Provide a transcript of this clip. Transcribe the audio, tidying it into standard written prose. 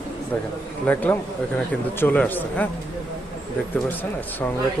দেখেন লিখলাম, এখানে কিন্তু চলে আসছে। হ্যাঁ, দেখতে পাচ্ছেন সং লিখলাম।